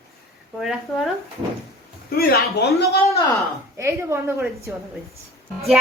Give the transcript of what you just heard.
করে রাখতে পারো। তুমি বন্ধ করো না। এই তো বন্ধ করে দিচ্ছি, বন্ধ করে দিচ্ছি।